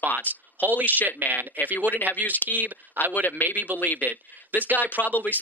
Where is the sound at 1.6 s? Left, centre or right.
Left.